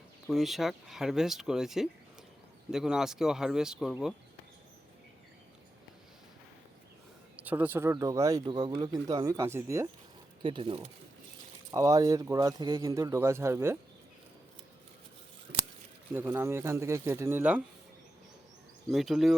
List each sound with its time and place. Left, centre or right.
0.3 s speech: centre
7.4 s speech: centre
15.5 s a sound: right
16.1 s speech: centre
18.9 s speech: centre